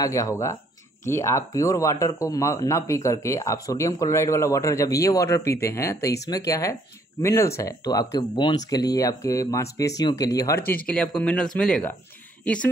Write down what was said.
आ गया होगा कि आप प्योर वाटर को ना पी करके आप सोडियम क्लोराइड वाला वाटर, जब ये वाटर पीते हैं तो इसमें क्या है, मिनरल्स है, तो आपके बोन्स के लिए, आपके मांसपेशियों के लिए, हर चीज़ के लिए आपको मिनरल्स मिलेगा। इसमें।